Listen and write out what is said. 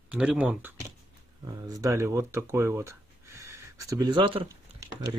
На ремонт сдали вот такой вот стабилизатор.